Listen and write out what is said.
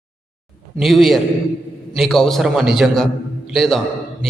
New year నీకు అవసరమా నిజంగా, లేదా నీ?